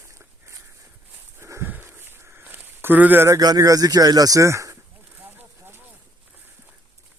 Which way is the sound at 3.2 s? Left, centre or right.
Right.